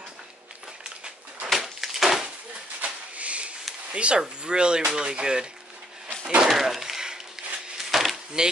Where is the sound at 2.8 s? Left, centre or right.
Right.